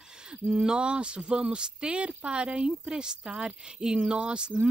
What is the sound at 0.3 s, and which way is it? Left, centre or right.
Speech, right.